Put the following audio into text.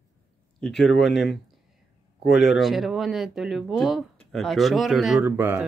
І червоним кольором. Червоне то любов, а чорне то журба.